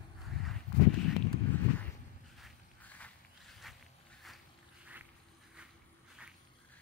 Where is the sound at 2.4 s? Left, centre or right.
Centre.